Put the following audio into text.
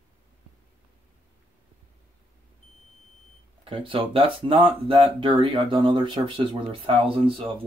Okay, so that's not that dirty. I've done other surfaces where there are thousands of